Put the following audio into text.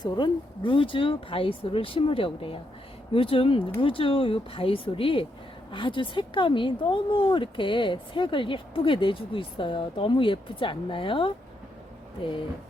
솔은 루즈 바이솔을 심으려고 그래요. 요즘 루즈 바이솔이 아주 색감이 너무 이렇게 색을 예쁘게 내주고 있어요. 너무 예쁘지 않나요? 네.